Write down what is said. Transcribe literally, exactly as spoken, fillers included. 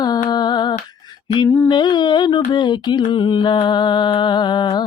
ಇನ್ನೇನು ಬೇಕಿಲ್ಲ.